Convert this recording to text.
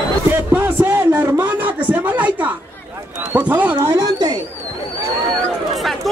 Que pase la hermana que se llama Laika. Por favor, adelante.